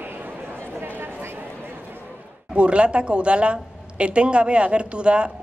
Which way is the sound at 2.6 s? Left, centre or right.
Right.